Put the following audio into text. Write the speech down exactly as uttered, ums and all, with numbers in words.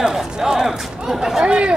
Right here.